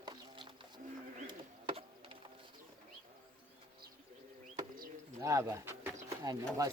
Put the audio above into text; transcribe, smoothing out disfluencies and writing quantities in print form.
Aba. Ano ba?